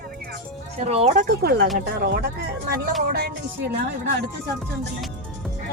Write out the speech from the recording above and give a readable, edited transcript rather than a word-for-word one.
പക്ഷെ റോഡൊക്കെ കൊള്ളാം കേട്ടോ. റോഡൊക്കെ നല്ല റോഡായിട്ട് വിഷയമില്ല. ഇവിടെ അടുത്ത ചർച്ച ഉണ്ടല്ലേ.